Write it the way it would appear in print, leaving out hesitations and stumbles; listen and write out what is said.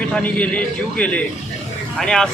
जीवितहानी गेली, जीव गेले आणि.